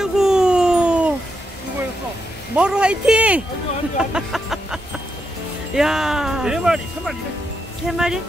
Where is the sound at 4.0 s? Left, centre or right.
Centre.